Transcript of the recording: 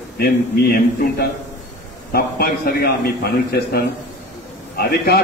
నేను మీ ఎంటుంటాను, తప్పనిసరిగా మీ పనులు చేస్తాను. అధికార.